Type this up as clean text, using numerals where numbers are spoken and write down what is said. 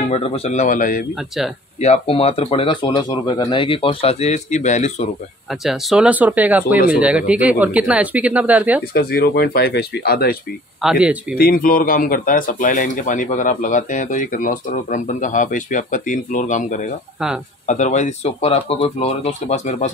Inverter पर चलने वाला है ये भी। अच्छा। ये आपको मात्र पड़ेगा 1600 रुपए का। नए की कॉस्ट आती है इसकी 4200 रुपए। अच्छा, 1600 रुपये का आपको ये मिल जाएगा, ठीक है। और कितना HP कितना बता रहे थे आप? इसका 0.5 HP, आधा HP। आधी HP। 3 floor काम करता है। सप्लाई लाइन के पानी पर अगर आप लगाते हैं तो ये किर्लोस्कर और क्रॉम्पटन का हाफ HP आपका 3 फ्लोर काम करेगा। हाँ। अदरवाइज इससे ऊपर आपका कोई फ्लोर है तो उसके पास मेरे पास।